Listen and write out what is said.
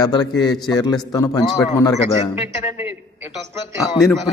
పేదలకి చీరలు ఇస్తాను పంచిపెట్టమన్నారు కదా. పెట్టానండి. ఎటు వస్తున్నారు? నేను ఇప్పుడు.